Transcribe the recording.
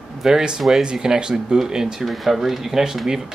Various ways you can actually boot into recovery. You can actually leave it